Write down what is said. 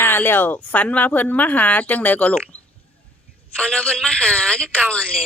แล้วฝันว่าเพิ่นมาหาจั่งใดก็ลูก ฝันว่าเพิ่นมาหาคือเก่าหั้นแหล